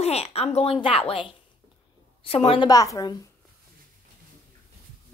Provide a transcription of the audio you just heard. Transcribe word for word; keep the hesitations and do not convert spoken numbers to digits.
Hint, I'm going that way. Somewhere in the bathroom.